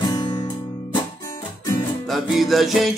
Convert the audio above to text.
Na vida a gente